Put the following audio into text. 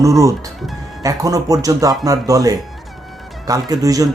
অনুরোধ, এখনো পর্যন্ত আপনার দলে কালকে দুইজন।